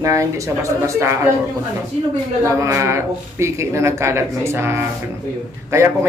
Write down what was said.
Na hindi siya basta-basta armor na mga piki na nagkalat lang sa ano. Kaya po.